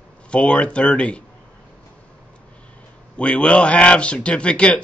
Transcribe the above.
4:30. We will have certificate